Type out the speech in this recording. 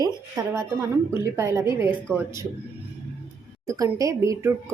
తర్వాత మనం ఉల్లిపాయలు అవి వేసుకోవచ్చు. ఎందుకంటే బీట్రూట్.